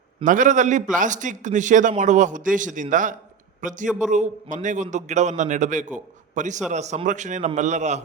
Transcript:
ನಗರದಲ್ಲಿ ಪ್ಲಾಸ್ಟಿಕ್ ನಿಷೇಧ ಮಾಡುವ ಉದ್ದೇಶದಿಂದ ಪ್ರತಿಯೊಬ್ಬರೂ ಮನೆಗೊಂದು ಗಿಡವನ್ನು ನೆಡಬೇಕು. ಪರಿಸರ ಸಂರಕ್ಷಣೆ ನಮ್ಮೆಲ್ಲರ.